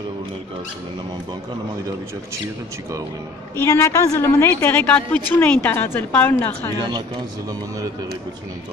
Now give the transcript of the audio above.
Որ ներկայացել են նման բան կա, նման իրավիճակ չի եղել, չի կարող լինել։ Իրանական ԶԼՄ-ները տեղեկատվություն էին տարածել, պարոն նախարար։ Իրանական ԶԼՄ-ները տեղեկություն են։